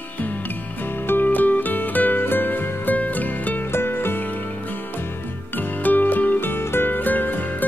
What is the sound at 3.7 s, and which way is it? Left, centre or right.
Music, left.